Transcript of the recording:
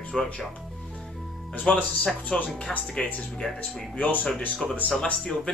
Workshop. As well as the Sequitors and Castigators we get this week, we also discover the Celestial